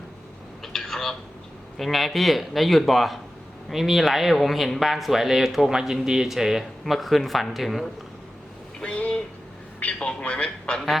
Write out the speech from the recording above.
สวัสดีครับ เป็นไงพี่ได้หยุดบ่ ไม่มีไรผมเห็นบ้านสวยเลยโทรมายินดีเฉย เมื่อคืนฝันถึง นี่พี่บอกหวยไหมฝัน ฮะ